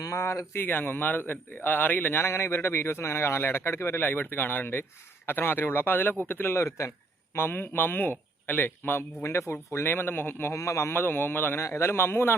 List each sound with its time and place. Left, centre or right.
0.0 s speech: left
0.5 s a man's voice: left
6.6 s a man's voice: left
7.3 s a man's voice: left
9.2 s a man's voice: left
10.6 s speech: left
10.9 s a man's voice: left
11.6 s a man's voice: left